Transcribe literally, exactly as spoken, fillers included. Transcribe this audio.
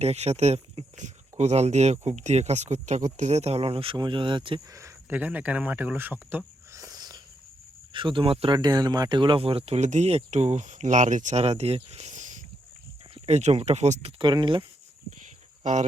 একসাথে কোদাল দিয়ে কূপ দিয়ে কাজ করতে করতে যায় তাহলে অনেক সময় চলে যাচ্ছে। দেখেন এখানে মাটিগুলো শক্ত, শুধুমাত্র ড্রেনের মাটিগুলো পরে তুলে দিয়ে একটু লাড়ি চারা দিয়ে এই জমিটা প্রস্তুত করে নিলাম। আর।